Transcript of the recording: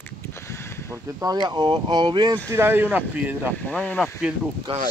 Porque todavía, o bien tira ahí unas piedras, pongan ahí unas piedruscas.